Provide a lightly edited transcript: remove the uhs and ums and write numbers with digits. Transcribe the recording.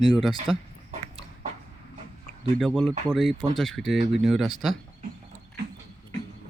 রাস্তা, দুই ডবলের পরেই 50 ফিটের এভিনিউ রাস্তা।